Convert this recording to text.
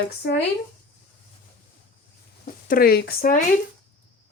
XL, 3XL.